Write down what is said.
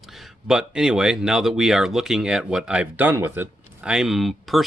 But anyway, now that we are looking at what I've done with it, I'm